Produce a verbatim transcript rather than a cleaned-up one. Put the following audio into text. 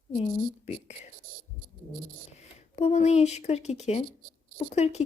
En büyük. Babanın yaşı kırk iki. Bu kırk iki.